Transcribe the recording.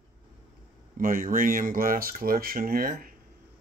My uranium glass collection here.